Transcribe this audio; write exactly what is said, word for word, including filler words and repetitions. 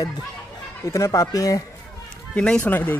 इतने पापी हैं कि नहीं सुनाई देगी।